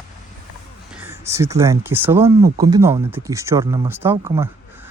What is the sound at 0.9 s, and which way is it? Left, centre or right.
Speech, centre.